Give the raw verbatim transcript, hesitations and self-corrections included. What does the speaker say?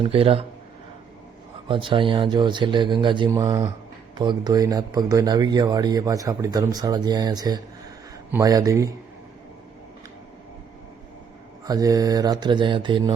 કર્યા. પાછા અહીંયા જો છેલ્લે ગંગાજીમાં પગ ધોઈને, હાથ પગ ધોઈને આવી ગયા વાડીએ પાછા. આપણી ધર્મશાળા જે અહીંયા છે માયાદેવી. આજે રાત્રે જ અહીંયાથી.